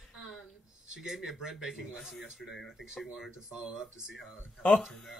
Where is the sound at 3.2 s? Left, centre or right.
Centre.